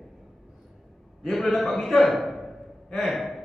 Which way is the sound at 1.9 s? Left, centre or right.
Centre.